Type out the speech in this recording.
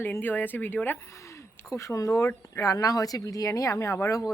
Lengthy হয়ে যাচ্ছে ভিডিওটা। খুব সুন্দর রান্না হয়েছে বিরিয়ানি, আমি আবারও।